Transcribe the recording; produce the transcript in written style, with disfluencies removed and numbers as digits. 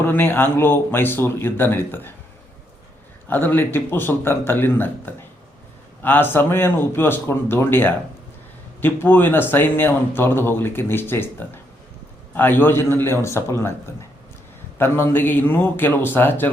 ಮೂರನೇ ಆಂಗ್ಲೋ ಮೈಸೂರು ಯುದ್ಧ ನಡೀತದೆ. ಅದರಲ್ಲಿ ಟಿಪ್ಪು ಸುಲ್ತಾನ್ ತಲ್ಲೀನಾಗ್ತಾನೆ. ಆ ಸಮಯವನ್ನು ಉಪಯೋಗಿಸ್ಕೊಂಡು ದೋಂಡಿಯ ಟಿಪ್ಪುವಿನ ಸೈನ್ಯವನ್ನು ತೊರೆದು ಹೋಗಲಿಕ್ಕೆ ನಿಶ್ಚಯಿಸ್ತಾನೆ. ಆ ಯೋಜನೆಯಲ್ಲಿ ಅವನು ಸಫಲನಾಗ್ತಾನೆ. ತನ್ನೊಂದಿಗೆ ಇನ್ನೂ ಕೆಲವು ಸಹಚರ.